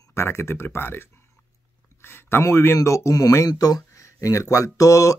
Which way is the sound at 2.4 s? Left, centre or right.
Left.